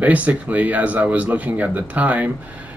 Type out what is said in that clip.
Basically, as I was looking at the time,